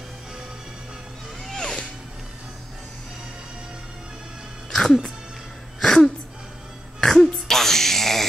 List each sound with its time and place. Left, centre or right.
1.4 s music: centre
4.6 s music: centre
5.8 s a sound: centre